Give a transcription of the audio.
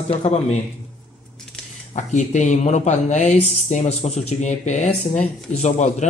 Manter o acabamento. Aqui tem monopainéis, sistemas construtivos em EPS, né? Isobaldrão,